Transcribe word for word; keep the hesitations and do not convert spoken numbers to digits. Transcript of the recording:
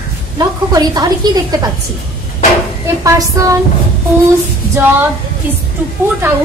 লক্ষ্য করি, তাহলে কি দেখতে পাচ্ছি? A person whose job is to put out.